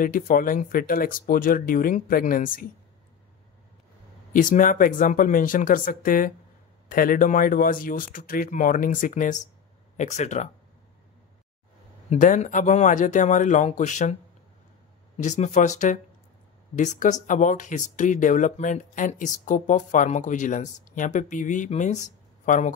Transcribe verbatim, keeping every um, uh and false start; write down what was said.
Following fetal exposure during pregnancy. इसमें आप example mention कर सकते हैं, thalidomide was used to treat morning sickness etcetera. Then अब हम आ जाते हैं हमारे लॉन्ग क्वेश्चन, जिसमें फर्स्ट है discuss about history, development and scope of pharmacovigilance. यहाँ पे PV means pharmaco.